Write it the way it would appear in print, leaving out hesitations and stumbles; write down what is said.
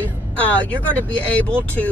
You're going to be able to